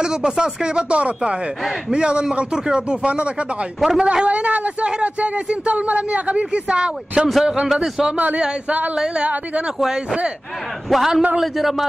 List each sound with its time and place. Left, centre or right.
0.0 s speech: centre
3.8 s a man's voice: centre
4.1 s a man's voice: right; by 8.1 s centre
8.6 s speech: right
8.9 s a man's voice: centre
10.9 s a man's voice: centre